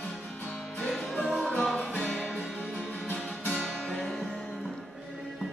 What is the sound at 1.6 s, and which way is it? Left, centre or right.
Music, centre.